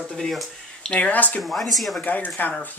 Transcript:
The video. Now you're asking, why does he have a Geiger counter if